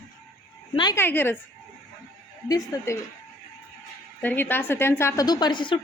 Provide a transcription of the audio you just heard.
नाही काय गरज, दिसतं ते. तर इथं असं त्यांचं आता दुपारची सुट्टी.